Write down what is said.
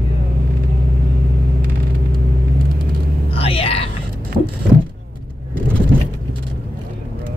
Oh yeah!